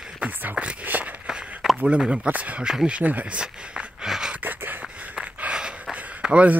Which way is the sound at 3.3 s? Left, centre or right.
Centre.